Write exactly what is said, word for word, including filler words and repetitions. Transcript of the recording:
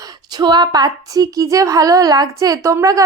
ছোঁয়া পাচ্ছি, কি যে ভালো লাগছে। তোমরা।